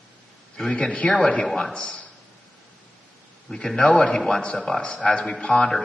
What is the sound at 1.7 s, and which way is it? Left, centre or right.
Speech, left.